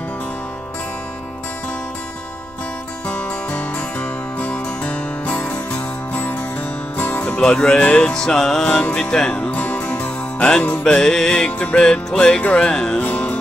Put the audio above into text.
The blood-red sun beat down and baked the red clay ground.